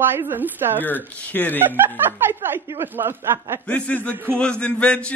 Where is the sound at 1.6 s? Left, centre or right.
Right.